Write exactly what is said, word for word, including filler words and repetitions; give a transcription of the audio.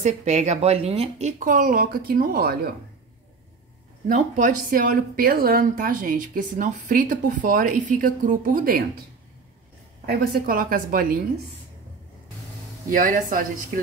Você pega a bolinha e coloca aqui no óleo, ó. Não pode ser óleo pelando, tá, gente? Porque senão frita por fora e fica cru por dentro. Aí você coloca as bolinhas. E olha só, gente, que